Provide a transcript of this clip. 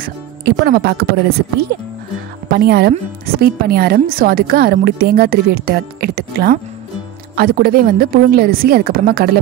இப்போ நம்ம பார்க்க போகிற ரெசிபி பணியாரம், ஸ்வீட் பணியாரம். ஸோ அதுக்கு அரை மூடி தேங்காய் திருவி எடுத்துக்கலாம். அது கூடவே வந்து புழுங்கல் அரிசி, அதுக்கப்புறமா கடலை.